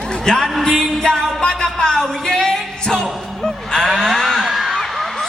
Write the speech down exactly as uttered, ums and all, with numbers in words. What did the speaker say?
ยันยิงยาวปากกระเป๋ายิงฉุบอ่า